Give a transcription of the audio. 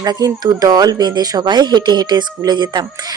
আমরা কিন্তু দল বেঁধে সবাই হেঁটে হেঁটে স্কুলে যেতাম।